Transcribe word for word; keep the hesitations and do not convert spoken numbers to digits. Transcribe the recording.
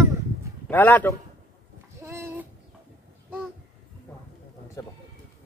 Nala ton. C'est bon.